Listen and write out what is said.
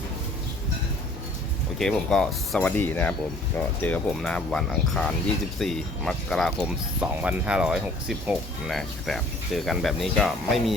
โอเคผมก็สวัสดีนะครับผมก็เจอกับผมนะครับวันอังคาร 24 มกราคม 2566 นะครับเจอกันแบบนี้ก็ไม่มี